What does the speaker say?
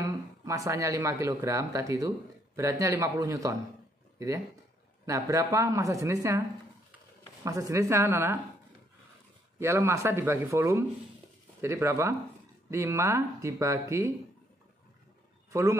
Massanya 5 kg tadi itu, beratnya 50 Newton, gitu ya. Nah, berapa massa jenisnya? Massa jenisnya, anak-anak, ialah massa dibagi volume. Jadi berapa? 5 dibagi volume.